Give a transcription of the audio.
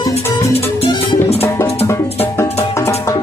(no speech)